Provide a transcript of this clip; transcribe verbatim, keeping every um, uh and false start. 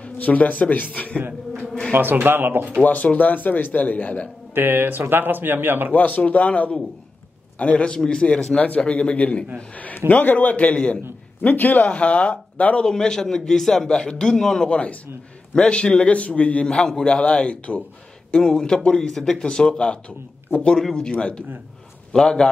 Suldaan Sabayste. Waa suldaan la dhaho. Waa Suldaan Sabaystaa la yidhaahdaa. Dee suldaan rasmiya miyaa marka? Waa suldaan adugu aniga rasmigiisa iyo rasmilaantiisa waxba igama gelini. Nimankan way qayliyeen. Ninkii lahaa daaradu meeshaadna geysaan baa xuduud noo noqonaysa, meeshii laga sugayey maxaanku idhaahdaa to inuu inta qorigiisa degta soo qaato uu Qorilugud yimaado laba.